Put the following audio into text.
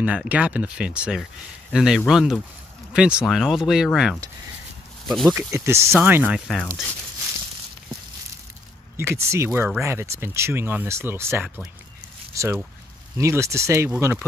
In that gap in the fence there. And then they run the fence line all the way around. But look at this sign I found. You could see where a rabbit's been chewing on this little sapling. So, needless to say, we're going to put